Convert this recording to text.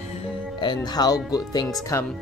And how good things come.